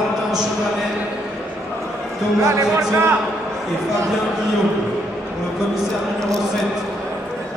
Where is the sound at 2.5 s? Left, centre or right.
Right.